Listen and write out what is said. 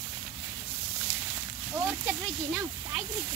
អូចិត្តវិញហ្នឹងស្អែក។